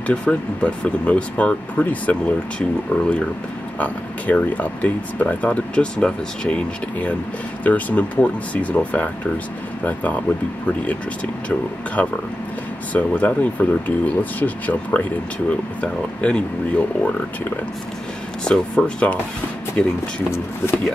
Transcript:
Different, but for the most part, pretty similar to earlier Carry updates, but I thought it just enough has changed, and there are some important seasonal factors that I thought would be pretty interesting to cover. So without any further ado, let's just jump right into it without any real order to it. So first off, getting to the